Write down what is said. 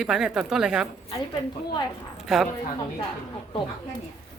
ที่มาเนี่ยตอนต้นเลยครับ อันนี้เป็นถ้วยค่ะ ครับ ถ้วยทำจากผักตบ